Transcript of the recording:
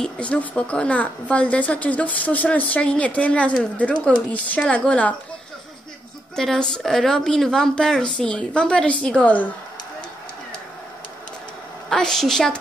Znów pokona Valdesa, czy znów w tą stronę strzeli? Nie, tym razem w drugą i strzela gola. Teraz Robin Van Persie. Van Persie gol. Aż się siatka.